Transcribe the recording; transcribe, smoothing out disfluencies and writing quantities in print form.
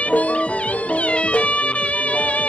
(no speech)